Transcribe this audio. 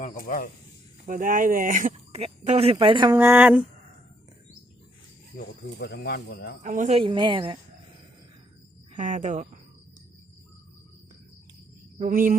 มันก็บ่ได้ บ่ได้เลย ต้องสิไปทำงาน เดี๋ยวก็ถือไปทำงานหมดแล้ว เอามาเถอะอีแม่แหละ ห้าดอก บ่มี